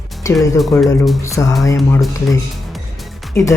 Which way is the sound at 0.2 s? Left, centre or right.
Centre.